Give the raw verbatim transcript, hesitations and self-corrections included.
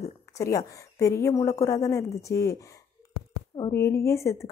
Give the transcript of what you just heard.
சரியா? பெரிய மூலக்கூறாக தானே இருந்துச்சு. ஒரு எலியே செத்து.